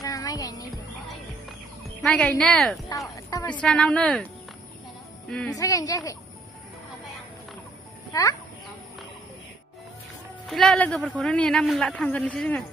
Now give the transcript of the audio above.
माइ गायनो बिस्रानावनो। नोंस्रा गायनो जायाखै? हा? गैला, लोगोफोरखौनो नेना मोनला, थांग्रोनोसै जोङो।